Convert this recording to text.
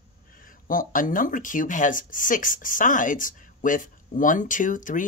Well, a number cube has 6 sides with 1, 2, 3,